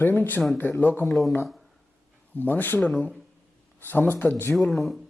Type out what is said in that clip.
ప్రేమించినంటే లోకంలో ఉన్న మనుషులను, సమస్త జీవులను.